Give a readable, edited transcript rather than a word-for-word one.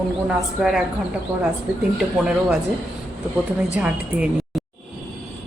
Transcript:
গুনগুন আসবে আর 1 ঘন্টা পর আসবে, 3:15 বাজে। তো প্রথমে ঝাঁট দিয়ে নিই।